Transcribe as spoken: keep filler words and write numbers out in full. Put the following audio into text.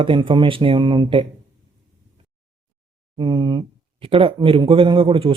Information ఏమన్నా ఉంటే ఇక్కడ మీరు ఇంకో విధంగా కూడా చూసుకో.